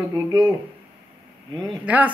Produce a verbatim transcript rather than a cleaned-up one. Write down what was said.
Dudu. Hum?